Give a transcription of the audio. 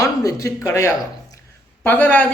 Non veg கிடையாதாம். பதறாதீங்க.